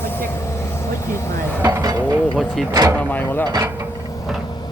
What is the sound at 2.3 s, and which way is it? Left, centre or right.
Speech, centre.